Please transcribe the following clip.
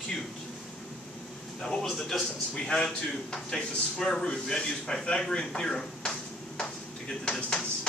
Cubed. Now what was the distance? We had to take the square root. We had to use Pythagorean theorem to get the distance.